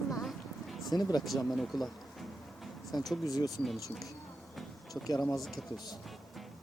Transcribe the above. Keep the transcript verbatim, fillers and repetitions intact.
Seni bırakacağım ben okula. Sen çok üzüyorsun beni çünkü. Çok yaramazlık yapıyorsun.